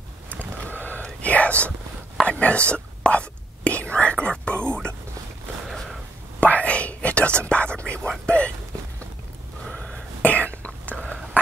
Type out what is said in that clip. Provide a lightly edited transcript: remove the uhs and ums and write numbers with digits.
Yes, I miss of eating regular food. But hey, it doesn't bother me one bit. And.